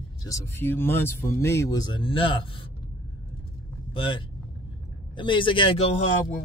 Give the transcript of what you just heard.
Just a few months for me was enough. But that means I gotta go hard with